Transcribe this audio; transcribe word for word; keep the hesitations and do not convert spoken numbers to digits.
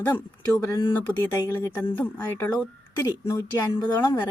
ട്യൂബറിൽ നിന്ന് പുതിയ തൈകൾ കിട്ടുന്നതും ആയിട്ടുള്ള ഒത്തിരി നൂറ്റി അൻപതോളം.